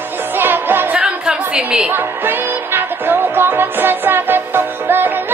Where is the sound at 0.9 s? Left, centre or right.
Centre.